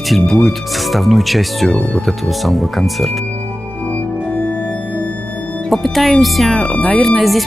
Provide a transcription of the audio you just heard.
Будет составной частью вот этого самого концерта. Попытаемся, наверное, здесь.